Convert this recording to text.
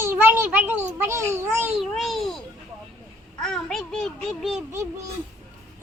Bunny, bunny, bunny, wee, wee. B, B, B, B, B, B.